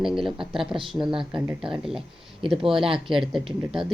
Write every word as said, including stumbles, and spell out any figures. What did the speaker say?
ഉണ്ടെങ്കിലും അത്ര പ്രശ്നമൊന്നും ആക്കണ്ട കേട്ടോ. കണ്ടില്ലേ, ഇതുപോലെ ആക്കിയെടുത്തിട്ടുണ്ട് കേട്ടോ. അത്.